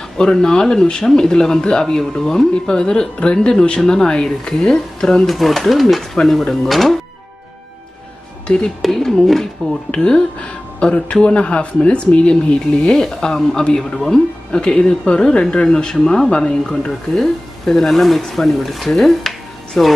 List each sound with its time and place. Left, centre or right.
0.2 s speech: centre
8.5 s speech: left
8.8 s speech: centre
9.9 s speech: centre
18.9 s music: centre